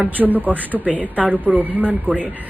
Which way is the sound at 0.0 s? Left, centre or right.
Right.